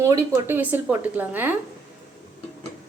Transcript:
மூடி போட்டு விசில் போட்டுக்கலாங்க.